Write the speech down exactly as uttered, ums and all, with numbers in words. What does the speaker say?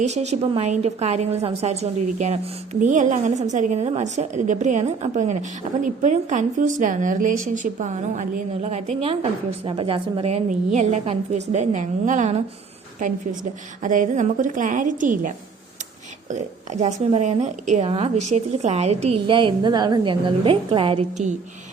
Relationship mind of കാര്യങ്ങൾ സംസാരിച്ചുകൊണ്ടിരിക്കുകയാണ്. നീയല്ല അങ്ങനെ സംസാരിക്കുന്നത്, മറിച്ച് ഗബ്രിയാണ്. അപ്പോൾ ഇങ്ങനെ അപ്പം ഇപ്പോഴും കൺഫ്യൂസ്ഡ് ആണ്, റിലേഷൻഷിപ്പ് ആണോ അല്ലേ എന്നുള്ള കാര്യത്തിൽ ഞാൻ കൺഫ്യൂസ്ഡ്. അപ്പോൾ ജാസ്മിൻ പറയാൻ, നീയല്ല കൺഫ്യൂസ്ഡ്, ഞങ്ങളാണ് കൺഫ്യൂസ്ഡ്. അതായത് നമുക്കൊരു ക്ലാരിറ്റി ഇല്ല. ജാസ്മിൻ പറയാണ്, ആ വിഷയത്തിൽ ക്ലാരിറ്റി ഇല്ല എന്നതാണ് ഞങ്ങളുടെ ക്ലാരിറ്റി.